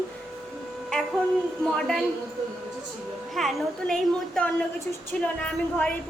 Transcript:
এখন মডার্ন। হ্যাঁ, নতুন এই মুহূর্তে অন্য কিছু ছিল না, আমি ঘরেই।